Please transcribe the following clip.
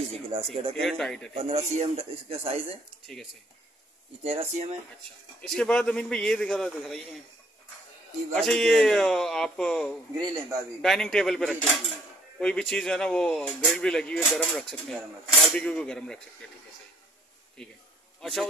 जी, गिलास के ढक्कन एयर टाइट है। 15 cm इसका साइज है। ठीक है, सही। ये 13 cm है। अच्छा, इसके बाद अमीन भाई ये दिख रही है। अच्छा, ये आप ग्रिल है, डाइनिंग टेबल पे रखते हैं, कोई भी चीज़ है ना वो ग्रिल भी लगी हुई है, गर्म रख सकते हैं, बारबेक्यू को गर्म रख सकते हैं। ठीक है, सही, ठीक है। अच्छा।